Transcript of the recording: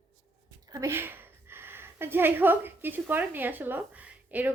আমি যাই হোক, কিছু করার নেই আসলে। এরকম।